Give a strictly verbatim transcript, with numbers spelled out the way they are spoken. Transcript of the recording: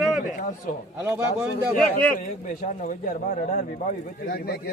ચારસો. હાલો ભાઈ ગોવિંદભાઈ. એક બે ચાર નવ અગિયાર બાર અઢાર વીસ બાવીસ પચીસ.